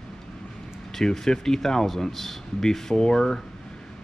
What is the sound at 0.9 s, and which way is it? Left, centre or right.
Speech, centre.